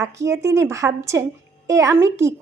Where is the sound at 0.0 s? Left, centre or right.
Centre.